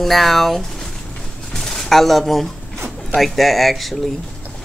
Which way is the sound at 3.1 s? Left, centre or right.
Centre.